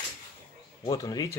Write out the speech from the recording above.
Вот он, видите,